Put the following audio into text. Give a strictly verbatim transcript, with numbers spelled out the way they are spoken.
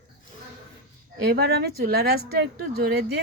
এবার আমি চুলার আঁচটা একটু জোরে দিয়ে।